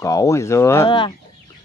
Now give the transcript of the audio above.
Cổ hồi xưa á. Ừ.